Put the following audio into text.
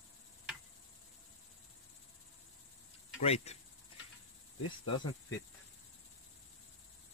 Great. This doesn't fit.